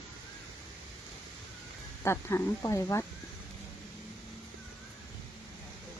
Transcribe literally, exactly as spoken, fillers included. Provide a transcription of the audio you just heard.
ตัดหางปล่อยวัด